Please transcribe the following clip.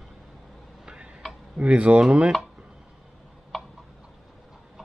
Βιδώνουμε.